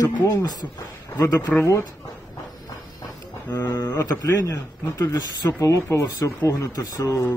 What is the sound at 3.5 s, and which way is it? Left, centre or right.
Speech, left.